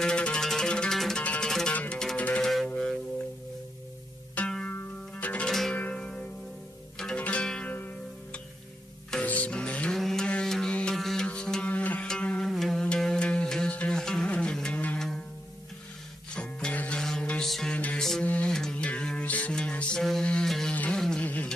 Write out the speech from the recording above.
Zzman anida tleḥḥuḍ, anida tleḥḥuḍ, tewwiḍ-aɣ wissen sani, wissen sani.